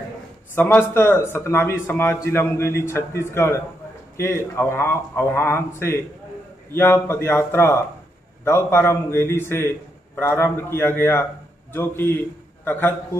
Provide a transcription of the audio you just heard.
समस्त सतनामी समाज जिला मुंगेली छत्तीसगढ़ के आह्वान से यह पदयात्रा दाऊपारा मुंगेली से प्रारंभ किया गया, जो कि तखतपुर।